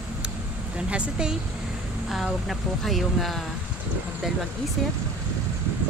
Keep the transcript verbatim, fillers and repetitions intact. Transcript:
Don't hesitate. Uh, wag na po kayong uh, magdalawang isip.